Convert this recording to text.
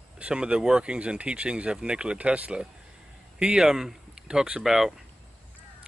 Some of the workings and teachings of Nikola Tesla. He talks about